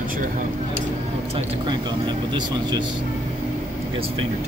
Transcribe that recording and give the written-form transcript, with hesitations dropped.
Not sure how tight to crank on that, but this one's just, I guess, finger.